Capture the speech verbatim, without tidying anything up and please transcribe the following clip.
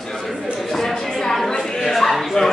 Exactly.